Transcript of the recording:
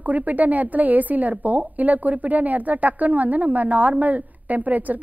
குறிப்பிட்ட நேரத்தில் ஏசியில் இருப்போம், இல்லை குறிப்பிட்ட நேரத்தில் டக்குன்னு வந்து நம்ம நார்மல் டெம்பரேச்சருக்கு.